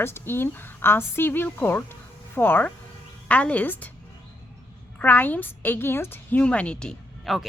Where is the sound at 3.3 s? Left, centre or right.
Left.